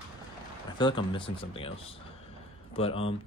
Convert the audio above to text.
I feel like I'm missing something else. But